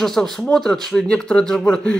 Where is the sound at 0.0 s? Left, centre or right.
Centre.